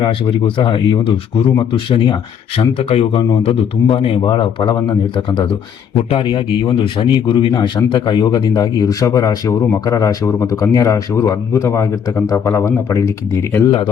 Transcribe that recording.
ರಾಶಿಯವರಿಗೂ ಸಹ ಈ ಒಂದು ಗುರು ಮತ್ತು ಶನಿಯ ಶಂತಕ ಯೋಗ ಅನ್ನುವಂಥದ್ದು ತುಂಬಾನೇ ಬಹಳ ಫಲವನ್ನು ನೀಡ್ತಕ್ಕಂಥದ್ದು. ಒಟ್ಟಾರೆಯಾಗಿ ಈ ಒಂದು ಶನಿ ಗುರುವಿನ ಶಂತಕ ಯೋಗದಿಂದಾಗಿ ವೃಷಭ ರಾಶಿಯವರು, ಮಕರ ರಾಶಿಯವರು ಮತ್ತು ಕನ್ಯಾ ರಾಶಿಯವರು ಅದ್ಭುತವಾಗಿರ್ತಕ್ಕಂಥ ಫಲವನ್ನು ಪಡೆಯಲಿಕ್ಕಿದ್ದೀರಿ. ಎಲ್ಲ.